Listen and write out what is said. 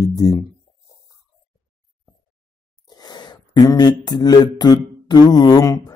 Ümitle tuttum.